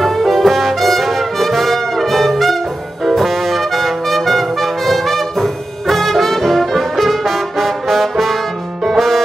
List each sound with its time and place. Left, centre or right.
0.0 s brass instrument: centre
8.8 s music: centre